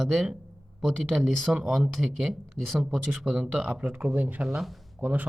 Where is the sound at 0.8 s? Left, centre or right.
Centre.